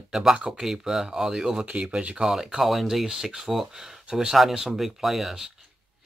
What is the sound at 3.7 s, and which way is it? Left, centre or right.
Speech, centre.